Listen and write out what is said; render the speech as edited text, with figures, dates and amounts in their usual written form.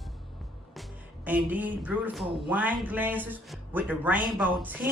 And these beautiful wine glasses with the rainbow tint.